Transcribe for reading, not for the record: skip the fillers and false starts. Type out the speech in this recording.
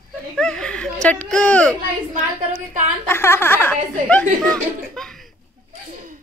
छोटकू। स्माइल करोगे कान तक ऐसे।